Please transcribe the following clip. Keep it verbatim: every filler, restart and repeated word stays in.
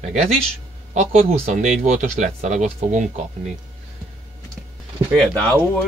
Meg ez is, akkor huszonnégy voltos el é dé szalagot fogunk kapni. Például.